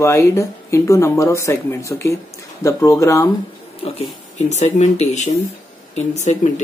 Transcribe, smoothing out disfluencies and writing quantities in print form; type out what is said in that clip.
Divide into number of segments. Okay, the program, okay, in segmentation,